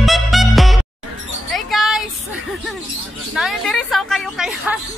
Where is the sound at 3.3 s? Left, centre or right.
Centre.